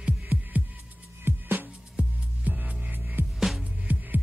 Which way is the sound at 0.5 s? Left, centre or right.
Right.